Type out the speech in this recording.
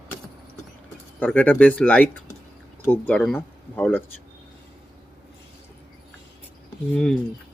তরকারিটা বেশ লাইট, খুব গাঢ় না, ভালো লাগছে।